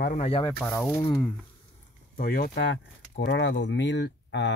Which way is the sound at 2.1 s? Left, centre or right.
Left.